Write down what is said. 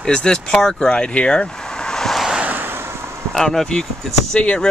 Is this park right here. I don't know if you can see it.